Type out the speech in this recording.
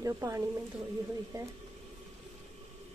जो पानी में धोई हुई है।